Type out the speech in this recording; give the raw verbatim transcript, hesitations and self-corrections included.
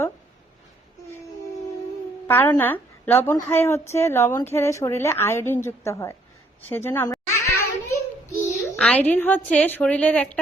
পারো না? লবণ খাই হচ্ছে, লবণ খেলে শরীরে আয়োডিন যুক্ত হয়, সেজন্য আমরা আয়োডিন হচ্ছে শরীরের একটা।